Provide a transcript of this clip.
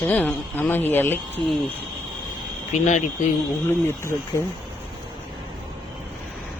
ஆனால் இலைக்கு பின்னாடி போய் விழுந்துட்டுருக்கு.